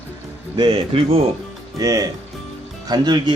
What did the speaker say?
네, 그리고 예, 간절기.